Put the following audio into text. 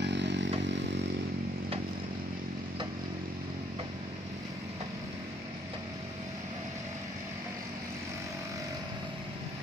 (no speech)